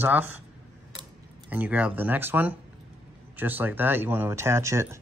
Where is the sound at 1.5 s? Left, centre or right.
Centre.